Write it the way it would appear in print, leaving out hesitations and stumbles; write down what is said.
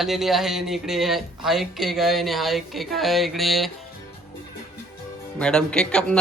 आलेली आहे आणि इकडे हा एक केक आहे आणि हा एक केक आहे. इकडे मॅडम केक कापणार.